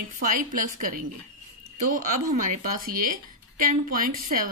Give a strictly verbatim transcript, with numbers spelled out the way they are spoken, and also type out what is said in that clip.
Five plus करेंगे तो अब हमारे पास ये ten point seven.